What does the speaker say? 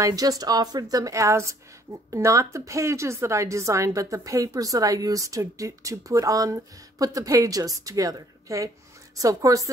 I just offered them as not the pages that I designed, but the papers that I used to put the pages together, okay? So, of course,